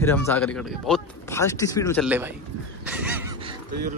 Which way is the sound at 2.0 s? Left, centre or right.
Centre.